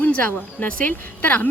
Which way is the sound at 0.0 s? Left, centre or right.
Left.